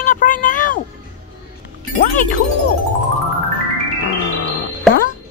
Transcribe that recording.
Up right now. Why, cool. Huh?